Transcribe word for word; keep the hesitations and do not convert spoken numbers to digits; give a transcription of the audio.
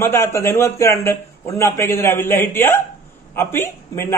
තාත්තා දැනුවත් කරන්න ඔන්න අපේ ගෙදර ඇවිල්ලා හිටියා. අපි මෙන්න.